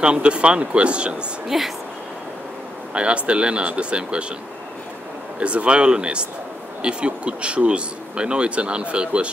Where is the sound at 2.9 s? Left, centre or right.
Right.